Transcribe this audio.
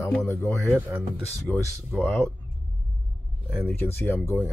I'm gonna go ahead and just go out, and you can see I'm going.